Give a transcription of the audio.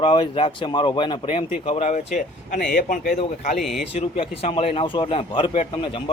જ રાખશે મારો ભાઈને, પ્રેમથી ખવડાવે છે. અને એ પણ કહી દઉં કે ખાલી 80 રૂપિયા ખિસ્સામાં લઈને આવશો એટલે ભરપેટ તમને જમવા.